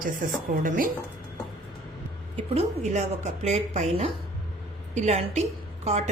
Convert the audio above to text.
చేసేసుకోవడమే. ఇప్పుడు ఇలా ఒక ప్లేట్ పైన ఇలాంటి కాటన్.